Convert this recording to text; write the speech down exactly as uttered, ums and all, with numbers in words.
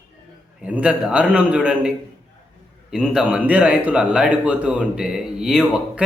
ఎంత దారుణం చూడండి. ఇంతమంది రైతులు అల్లాడిపోతూ ఉంటే ఏ ఒక్క